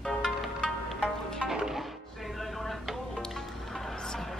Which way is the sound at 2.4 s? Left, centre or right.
Centre.